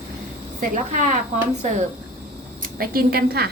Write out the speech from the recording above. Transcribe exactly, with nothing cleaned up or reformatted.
เสร็จแล้วค่ะ พร้อมเสิร์ฟ ไปกินกันค่ะ